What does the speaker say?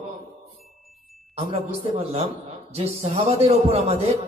আমরা বুঝতে পারলাম যে সাহাবাদের ওপর আমাদের।